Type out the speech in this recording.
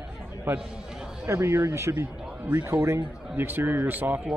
But every year you should be recoating the exterior of your soft wall.